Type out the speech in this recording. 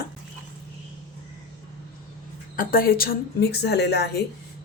आता हे छान मिक्स झालेलं आहे.